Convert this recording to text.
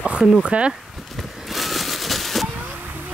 Genoeg, hè?